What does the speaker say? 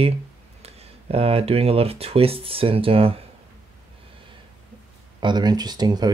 Doing a lot of twists and other interesting poses.